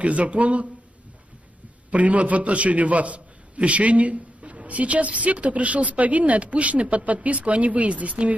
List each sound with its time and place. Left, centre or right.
0.0 s a man's voice: right
1.9 s a man's voice: right